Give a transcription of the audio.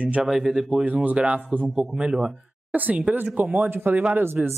A gente já vai ver depois nos gráficos um pouco melhor. Assim, empresa de commodity, eu falei várias vezes.